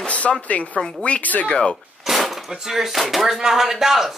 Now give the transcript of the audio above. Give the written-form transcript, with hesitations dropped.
Something from weeks ago. But seriously, where's my $100?